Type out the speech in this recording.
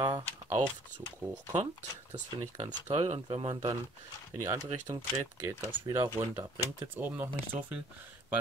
Aufzug hochkommt. Das finde ich ganz toll. Und wenn man dann in die andere Richtung dreht, geht das wieder runter. Bringt jetzt oben noch nicht so viel, weil